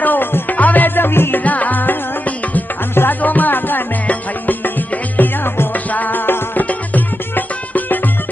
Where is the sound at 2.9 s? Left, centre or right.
Left.